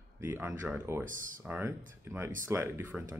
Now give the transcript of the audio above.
the Android OS. All right, it might be slightly different on